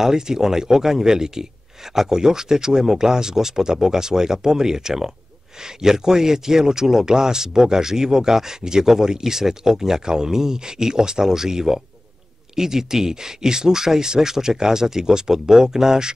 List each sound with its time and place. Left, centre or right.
0.0 s speech: centre